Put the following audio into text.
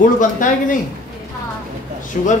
गुड़ बनता है कि नहीं? शुगर।